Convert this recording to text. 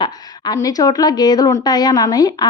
అన్ని చోట్ల గేదెలు ఉంటాయి అని.